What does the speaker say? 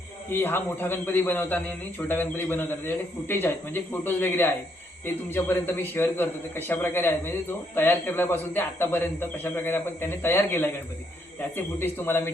की हा मोठा गणपती बनवताना आणि छोटा गणपती बनवताना त्याच्याकडे फुटेज आहेत, म्हणजे फोटोज वगैरे आहेत, ते तुमच्यापर्यंत मी शेअर करतो. ते कशा प्रकारे आहेत, म्हणजे तो तयार करल्यापासून ते आतापर्यंत कशा प्रकारे आपण त्याने तयार केला गणपती, त्याचे फुटेज तुम्हाला मी.